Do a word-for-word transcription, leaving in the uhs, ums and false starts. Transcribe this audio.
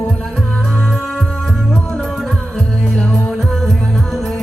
ละนางโอ้นอนางเอ๋ยละโอนางเอ๋ยนางเอ๋ย.